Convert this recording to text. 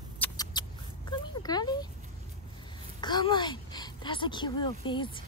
Come here, girlie. Come on. That's a cute little face.